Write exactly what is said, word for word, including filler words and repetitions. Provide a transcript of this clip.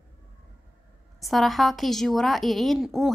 صراحة كيجيو رائعين.